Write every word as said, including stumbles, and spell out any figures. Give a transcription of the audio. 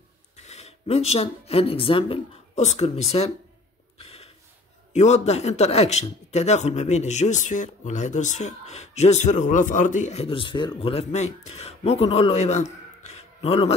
Mention an example، اذكر مثال يوضح interaction، التداخل ما بين ال geosphere وال hydrosphere. Geosphere غلاف أرضي، hydrosphere غلاف مائي. ممكن نقول له إيه بقى؟ نقول له.